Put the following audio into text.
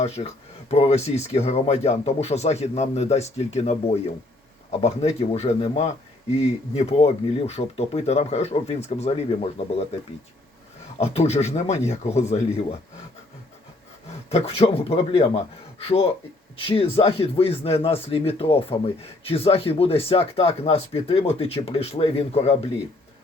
Наших проросійських громадян, тому що Захід нам не дасть стільки набоїв. А багнетів уже нема, і Дніпро обмілів, щоб топити. Там хорошо в Фінському заливі можна було топити. А тут же ж нема ніякого залива. Так в чому проблема? Що чи Захід визнає нас лімітрофами, чи Захід буде сяк так нас підтримати, чи прийшли він кораблі.